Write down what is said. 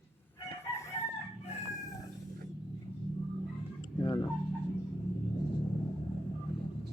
Yan o.